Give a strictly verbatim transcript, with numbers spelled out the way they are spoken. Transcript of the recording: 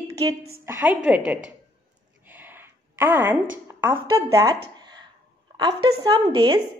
It gets hydrated, and after that, after some days,